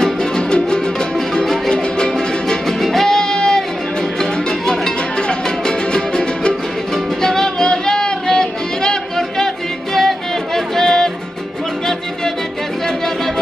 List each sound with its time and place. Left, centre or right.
0.0 s music: centre
9.9 s music: centre